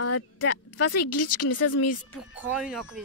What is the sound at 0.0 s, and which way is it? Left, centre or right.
Speech, left.